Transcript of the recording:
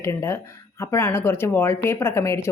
അപ്പോഴാണ് കുറച്ച് വാൾപേപ്പറൊക്കെ മേടിച്ച്.